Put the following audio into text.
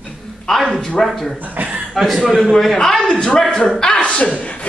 I'm the director. I just want to know who I am. I'm the director. Action!